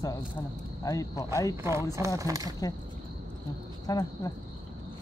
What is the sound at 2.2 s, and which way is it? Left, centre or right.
Speech, centre.